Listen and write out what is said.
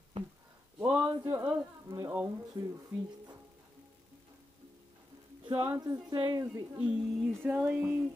Water up my own 2 feet. Trying to save it easily.